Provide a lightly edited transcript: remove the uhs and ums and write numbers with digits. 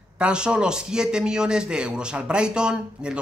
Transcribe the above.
Tan solo 7 millones de euros al Brighton en el